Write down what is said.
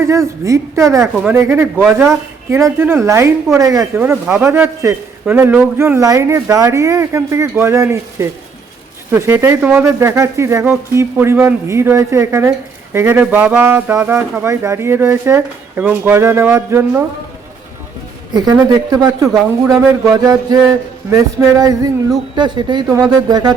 Just ভিড়টা দেখো, মানে এখানে গজা কেনার জন্য লাইন পড়ে গেছে, মানে ভাবা যাচ্ছে, মানে লোকজন লাইনে দাঁড়িয়ে এখান থেকে গজা নিচ্ছে। তো সেটাই তোমাদের দেখাচ্ছি। দেখো কি পরিমাণ ভিড় হয়েছে এখানে। এখানে বাবা দাদা সবাই দাঁড়িয়ে রয়েছে এবং গজা নেওয়ার জন্য। এখানে দেখতে পাচ্ছ গাঙ্গুরামের গজার যে মেসমেরাইজিং লুকটা, সেটাই তোমাদের দেখা।